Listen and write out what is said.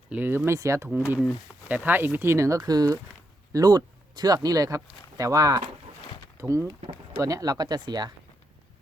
หรือไม่เสียถุงดิน แต่ถ้าอีกวิธีหนึ่งก็คือ ลูดเชือกนี้เลยครับ แต่ว่า ถุงตัวเนี้ยเราก็จะเสีย